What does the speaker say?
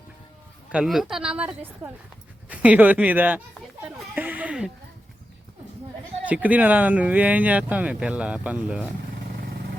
కళ్ళు. నంబర్ తీసుకోండి. ఎవరి మీద చిక్కు తినరా? నువ్వేం చేస్తావు మీ పిల్ల పనులు?